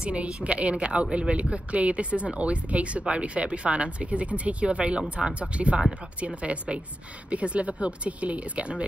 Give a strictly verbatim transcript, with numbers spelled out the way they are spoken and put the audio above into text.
You know, you can get in and get out really, really quickly. This isn't always the case with Buy Refurb Refinance, because it can take you a very long time to actually find the property in the first place, because Liverpool particularly is getting a really